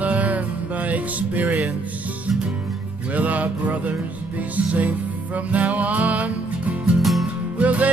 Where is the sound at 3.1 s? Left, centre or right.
Right.